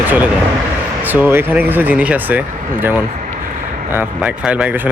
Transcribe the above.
চলে যায়। সো এখানে কিছু জিনিস আছে, যেমন ফাইল মাইগ্রেশন।